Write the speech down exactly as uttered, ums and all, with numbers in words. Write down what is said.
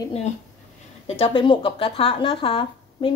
นิดนึง เดี๋ยวจะไปหมกกับกระทะนะคะไม่